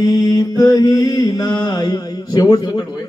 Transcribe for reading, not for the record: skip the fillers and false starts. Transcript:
ही नाही. शेवटचं कडवं आहे.